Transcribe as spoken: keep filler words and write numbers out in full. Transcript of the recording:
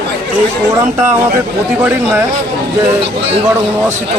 এই প্রোগ্রামটা আমাদের প্রতিবারই নয় যে এবার উনআশিতম।